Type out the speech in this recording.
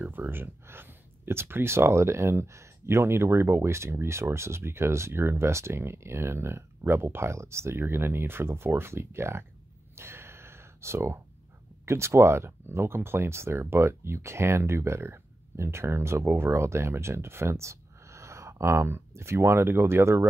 Version. It's pretty solid, and you don't need to worry about wasting resources because you're investing in Rebel pilots that you're going to need for the 4 Fleet GAC. So, good squad, no complaints there, but you can do better in terms of overall damage and defense. If you wanted to go the other